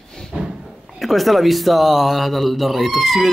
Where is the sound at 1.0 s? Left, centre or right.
Centre.